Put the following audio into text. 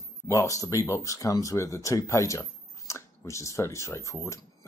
Whilst the BeBox comes with a two-pager, which is fairly straightforward.